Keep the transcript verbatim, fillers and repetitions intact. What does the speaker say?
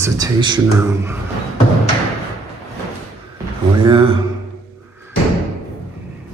Visitation room. Oh yeah.